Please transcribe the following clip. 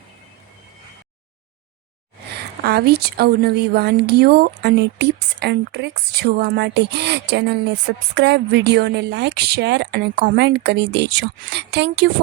આવી જ અવનવી વાનગીઓ અને tips and tricks જોવા માટે ચેનલને સબસ્ક્રાઈબ, વિડીયોને લાઇક, શેર અને કોમેન્ટ કરી દેજો. Thank you.